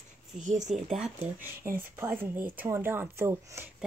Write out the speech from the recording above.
So here's the adapter, and surprisingly it turned on. So.